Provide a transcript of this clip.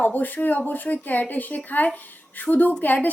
অবশ্যই অবশ্যই ক্যারাটে শেখায়। শুধু ক্যারাটে।